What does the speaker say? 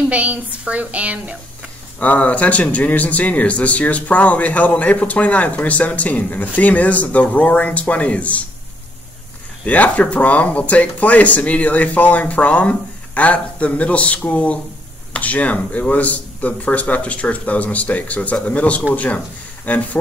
Beans, fruit, and milk. Attention, juniors and seniors. This year's prom will be held on April 29, 2017, and the theme is the Roaring Twenties. The after prom will take place immediately following prom at the middle school gym. It was the First Baptist Church, but that was a mistake. So it's at the middle school gym. And